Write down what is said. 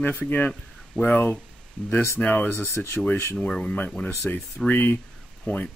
Significant. Well, this now is a situation where we might want to say 3.1.